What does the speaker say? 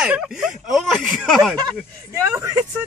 Oh my god! Yo, it's a